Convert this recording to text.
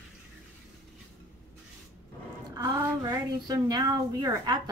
Alrighty, so now we are at the